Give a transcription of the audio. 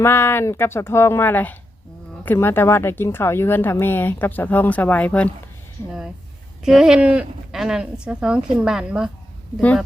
มากับสะทองมาเลย ขึ้นมาแต่วัดได้กินข้าวอยู่เฮือนท่าแม่กับสะทองสบายเพิ่น เลยคือเห็นอันนั้นสะท้องขึ้นบ้านบ่หรือว่า